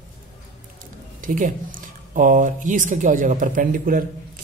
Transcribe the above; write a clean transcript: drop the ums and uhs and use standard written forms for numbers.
ठीक है, और ये इसका क्या हो जाएगा, परपेंडिकुलर।